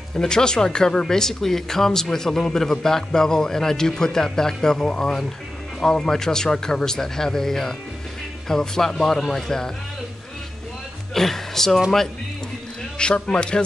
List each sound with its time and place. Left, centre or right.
0.1 s speech: centre
11.1 s speech: centre
12.9 s speech: centre